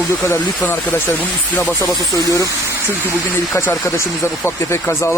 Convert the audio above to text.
Olduğu kadar lütfen arkadaşlar, bunun üstüne basa basa söylüyorum. Çünkü bugün de birkaç arkadaşımızdan ufak tefek kazalar.